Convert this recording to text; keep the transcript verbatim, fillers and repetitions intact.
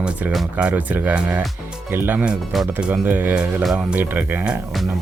வச்சுருக்காங்க, கார் வச்சுருக்காங்க. எல்லாமே இந்த தோட்டத்துக்கு வந்து இதில் தான் வந்துக்கிட்டு இருக்காங்க. ஒன்றும்.